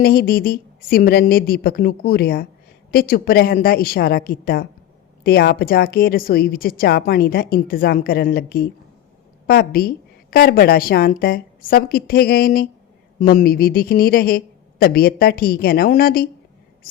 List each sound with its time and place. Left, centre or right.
0.0 s a woman's voice: left